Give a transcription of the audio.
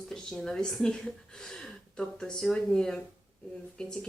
Зустрічні навесні. Тобто сьогодні в кінці.